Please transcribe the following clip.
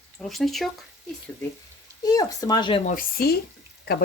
Рушничок і сюди. І обсмажуємо всі.